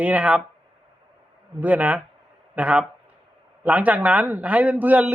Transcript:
นี้นะครับ เพื่อนนะครับ หลังจากนั้นให้เพื่อนๆ